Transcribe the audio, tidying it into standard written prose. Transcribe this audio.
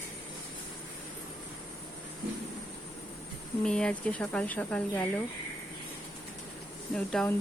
মেয়ে আজকে সকাল সকাল গেল নিউ টাউন।